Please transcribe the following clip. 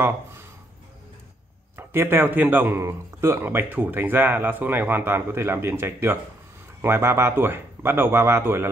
Tiếp theo Thiên Đồng tượng Bạch Thủ Thành Gia, lá số này hoàn toàn có thể làm điền Trạch được. Ngoài 33 tuổi, bắt đầu 33 tuổi là.